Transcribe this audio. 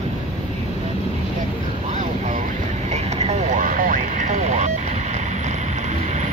Milepost 84.4.